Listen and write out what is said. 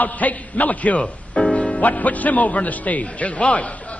Take Melicure. What puts him over on the stage? His voice.